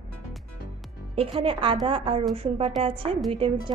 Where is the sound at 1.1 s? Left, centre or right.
Right.